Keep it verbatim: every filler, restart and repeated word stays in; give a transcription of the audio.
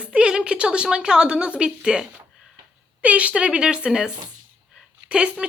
Diyelim ki çalışma kağıdınız bitti. Değiştirebilirsiniz. Test mi?